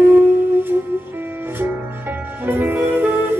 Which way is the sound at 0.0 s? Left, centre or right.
Right.